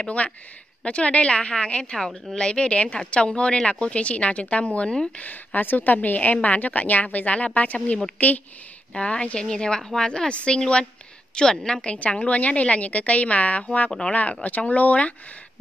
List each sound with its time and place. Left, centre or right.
0.0 s a woman's voice: left
5.1 s a woman's voice: left
14.1 s a woman's voice: left